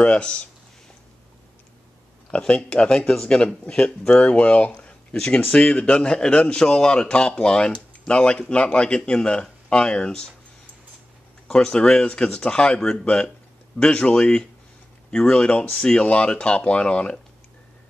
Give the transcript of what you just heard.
Address. I think this is going to hit very well. As you can see, it doesn't show a lot of top line. Not like it in the irons. Of course there is, because it's a hybrid, but visually you really don't see a lot of top line on it.